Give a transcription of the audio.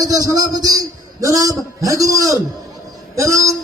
সভাপতি জনাব হেগুমল এবং।